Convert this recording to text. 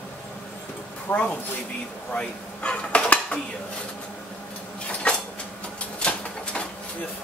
Would probably be the right idea if